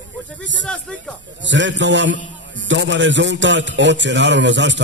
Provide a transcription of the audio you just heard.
Hoće biti jedna slika. Sretno vam, dobar rezultat, oće naravno, zašto.